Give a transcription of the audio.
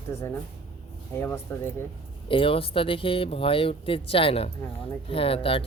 উঠতেছে না এই অবস্থা দেখে। এই অবস্থা দেখে ভয়ে উঠতে চায় না। হ্যাঁ, অনেকে। হ্যাঁ, তা।